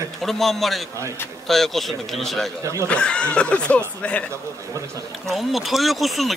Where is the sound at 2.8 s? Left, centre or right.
Centre.